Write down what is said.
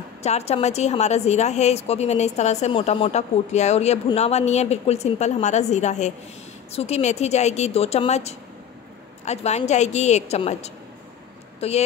4 चम्मच ही हमारा ज़ीरा है, इसको भी मैंने इस तरह से मोटा मोटा कूट लिया है और ये भुना हुआ नहीं है, बिल्कुल सिंपल हमारा ज़ीरा है। सूखी मेथी जाएगी 2 चम्मच, अजवाइन जाएगी 1 चम्मच। तो ये।